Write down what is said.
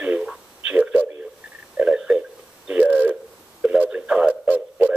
To GFW. And I think the melting pot of what